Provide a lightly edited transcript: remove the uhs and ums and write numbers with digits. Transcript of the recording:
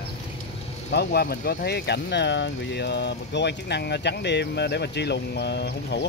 Tối qua mình có thấy cảnh người cơ quan chức năng trắng đêm để mà truy lùng hung thủ.